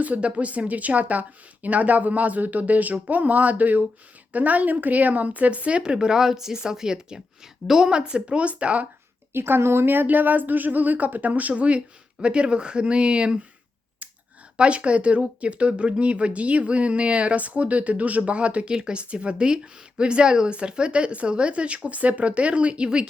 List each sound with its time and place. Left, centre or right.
0.0 s a woman's voice: right; by 7.9 s centre
7.9 s speech: right
9.3 s speech: right
14.5 s speech: right
18.7 s speech: right